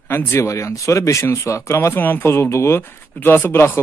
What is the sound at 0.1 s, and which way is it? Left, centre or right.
Speech, left.